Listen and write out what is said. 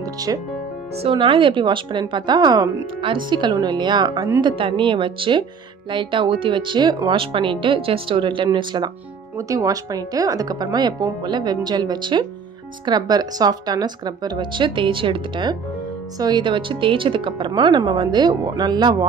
வந்துருச்சு. ஸோ நான் இதை எப்படி வாஷ் பண்ணேன்னு பார்த்தா, அரிசி கழுவணும் இல்லையா, அந்த தண்ணியை வச்சு லைட்டாக ஊற்றி வச்சு வாஷ் பண்ணிவிட்டு, ஜஸ்ட் ஒரு 10 மினிட்ஸில் தான் ஊற்றி வாஷ் பண்ணிவிட்டு, அதுக்கப்புறமா எப்பவும் போல் விம் ஜெல் வச்சு ஸ்க்ரப்பர், சாஃப்டான ஸ்க்ரப்பர் வச்சு தேய்ச்சி எடுத்துட்டேன். ஸோ இதை வச்சு தேய்ச்சதுக்கப்புறமா நம்ம வந்து நல்லா